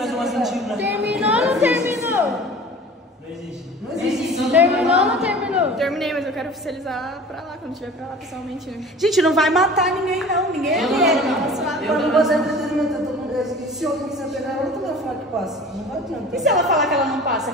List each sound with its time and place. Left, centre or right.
0.0 s a sound: centre
0.7 s speech: right
1.1 s a sound: centre
3.9 s a woman's voice: centre
9.0 s a woman's voice: centre
16.6 s a woman's voice: centre